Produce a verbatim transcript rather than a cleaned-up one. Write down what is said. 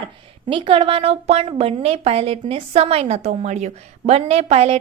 નીકળવાનો પણ બંને પાયલટને સમય નહોતો મળ્યો. બંને પાયલટ.